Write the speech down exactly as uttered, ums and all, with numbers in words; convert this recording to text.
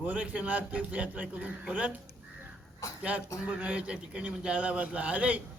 गोरक्षनाथ तीर्थयात्रा करून परत त्या कुंभमेळ्याच्या ठिकाणी म्हणजे अलाहाबादला आले.